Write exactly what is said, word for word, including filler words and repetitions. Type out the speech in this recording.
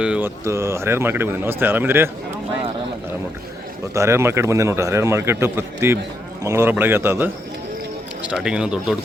ಇವತ್ತು ಹರಿಹರ ಮಾರ್ಕೆಟಿಗೆ ಬಂದೆ. ನಮಸ್ತೆ, ಆರಾಮಿದ್ರಿ? ಆರಾಮ್ ನೋಡ್ರಿ. ಇವತ್ತು ಹರಿಹರ ಮಾರ್ಕೆಟ್ ಬಂದೆ ನೋಡ್ರಿ. ಹರಿಹರ ಮಾರ್ಕೆಟ್ ಪ್ರತಿ ಮಂಗಳವಾರ ಬೆಳಗ್ಗೆ ಆತದ. ಸ್ಟಾರ್ಟಿಂಗ್ ಇನ್ನೂ ದೊಡ್ಡ ದೊಡ್ಡ.